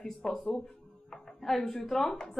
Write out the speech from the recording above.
Sposób. A już jutro.